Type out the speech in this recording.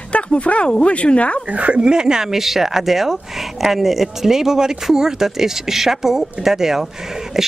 Dag mevrouw, hoe is uw naam? Mijn naam is Adele en het label wat ik voer, dat is Chapeau d'Adèle.